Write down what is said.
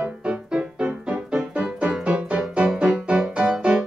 (no speech)